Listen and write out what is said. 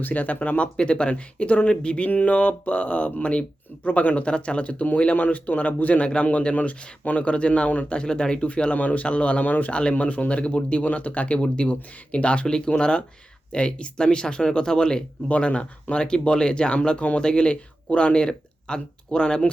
উসিলাতে আপনারা মাপ পেতে পারেন। এই ধরনের বিভিন্ন মানে প্রোপাগান্ডা তারা চালাচ্ছে। তো মহিলা মানুষ তো ওনারা বুঝে না, গ্রামগঞ্জের মানুষ মনে করে যে না, ওনারা তো আসলে দাড়ি টুপিওয়ালা মানুষ, আল্লাহওয়ালা মানুষ, আলেম মানুষ, ওনাদেরকে ভোট দিব না তো কাকে ভোট দিব? কিন্তু আসলে কি ওনারা ইসলামী শাসনের কথা বলে? বলে না। ওনারা কি বলে যে আমরা ক্ষমতায় গেলে কোরআন এবং